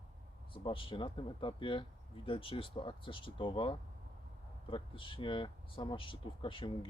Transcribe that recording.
Zobaczcie, na tym etapie widać, że jest to akcja szczytowa. Praktycznie sama szczytówka się ugina.